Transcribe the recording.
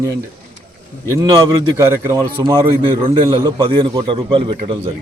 ఎన్నో అభివృద్ధి కార్యక్రమాలు సుమారు మీ 2 ఏళ్లలో 15 కోట్ల రూపాయలు పెట్టడం జరిగింది.